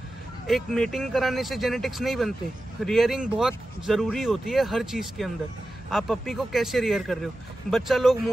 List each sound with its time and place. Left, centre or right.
0.5 s speech: centre